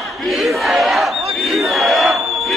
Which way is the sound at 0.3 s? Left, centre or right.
Centre.